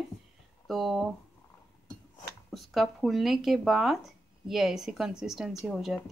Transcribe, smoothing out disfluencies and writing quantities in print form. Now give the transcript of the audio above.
तो उसका फूलने के बाद ये ऐसी कंसिस्टेंसी हो जाती।